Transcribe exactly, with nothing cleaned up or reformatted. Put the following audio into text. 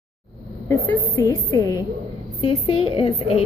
This is Cece. Cece is a